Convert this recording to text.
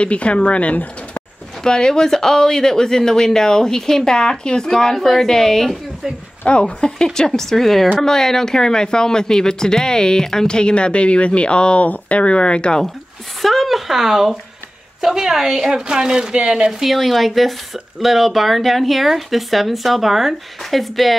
They become running. But it was Ollie that was in the window. He came back. He was gone for a day. Oh, he jumps through there. Normally I don't carry my phone with me, but today I'm taking that baby with me all everywhere I go. Somehow, Sophie and I have kind of been feeling like this little barn down here, this 7-stall barn, has been